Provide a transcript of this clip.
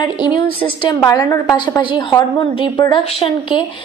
immune system বাড়ানোর পাশাপাশি hormone রিপ্রোডাকশনকে